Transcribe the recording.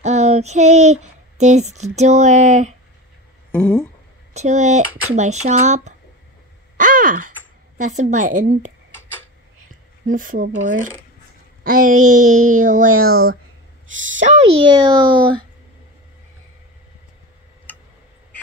Okay, there's the door to it, to my shop. Ah, that's a button on the floorboard. I will show you.